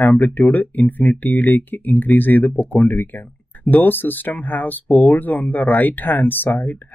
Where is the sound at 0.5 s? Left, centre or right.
Left.